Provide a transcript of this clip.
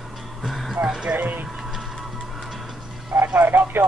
Alright, good. Alright, Tyler, don't kill.